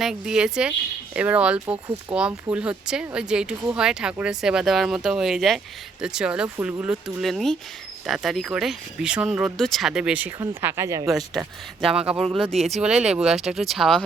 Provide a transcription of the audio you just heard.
অনেক দিয়েছে, এবার অল্প খুব কম ফুল হচ্ছে, ওই যেইটুকু হয় ঠাকুরের সেবা দেওয়ার মতো হয়ে যায়। তো চলো ফুলগুলো তুলে নিই তাড়াতাড়ি করে, ভীষণ রোদ্দুর, ছাদে বেশিক্ষণ থাকা যাবে। গাছটা জামা কাপড়গুলো দিয়েছি বলে লেবু গাছটা একটু ছাওয়া।